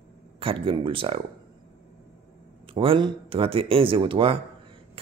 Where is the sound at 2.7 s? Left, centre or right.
Centre.